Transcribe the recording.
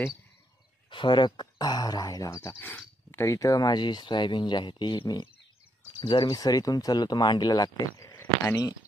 फरक राहिला होता. तर इथं माझी सोयाबीन जी आहे ती मी जर सरीतून चाललो तर मांडीला लागते आणि.